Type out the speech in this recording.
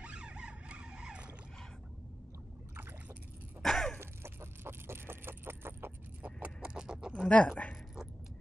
Look at that.